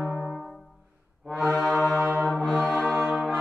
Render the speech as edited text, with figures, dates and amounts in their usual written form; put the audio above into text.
(no speech)